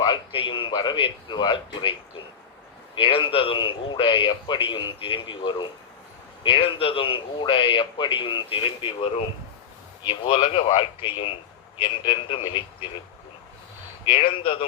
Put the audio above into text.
வாழ்க்கையும் வரவேற்று வாழ்த்துரைக்கும். இழந்ததும் கூட எப்படியும் திரும்பி வரும். இழந்ததும் கூட எப்படியும் திரும்பி வரும். இவ்வுலக வாழ்க்கையும் என்றென்றும் இனித்திருக்கும். இழந்ததும்.